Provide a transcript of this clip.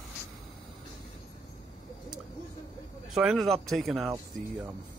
So I ended up taking out the